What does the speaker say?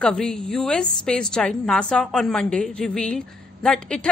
Discovery, US space giant NASA on Monday revealed that it